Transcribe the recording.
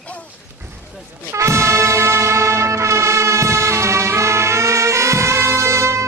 (no speech)